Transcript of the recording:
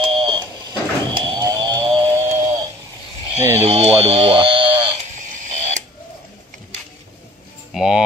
นี่ดูวัวดูวัว มอ